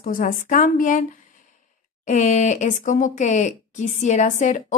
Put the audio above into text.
Cosas cambien. Es como que quisiera hacer